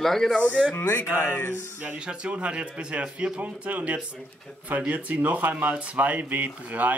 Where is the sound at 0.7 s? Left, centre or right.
Left.